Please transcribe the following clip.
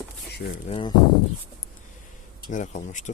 Şöyle. Nereye kalmıştık?